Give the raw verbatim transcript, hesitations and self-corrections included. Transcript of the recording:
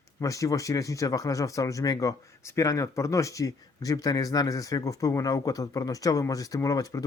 Właściwości lecznicze wachlarzowca olbrzymiego. Wspieranie odporności. Grzyb ten jest znany ze swojego wpływu na układ odpornościowy, może stymulować produkcję